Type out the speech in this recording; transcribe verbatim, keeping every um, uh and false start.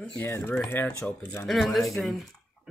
Yeah, the rear hatch opens on the And then this wagon. thing.